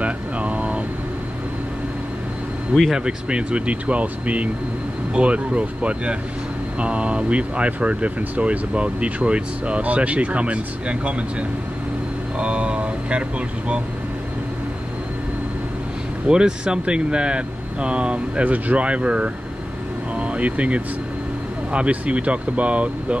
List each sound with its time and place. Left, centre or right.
0.0 s air conditioning: right
2.9 s speech: centre
12.4 s speech: right
16.3 s speech: centre